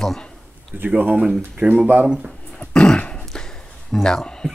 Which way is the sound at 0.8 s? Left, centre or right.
Right.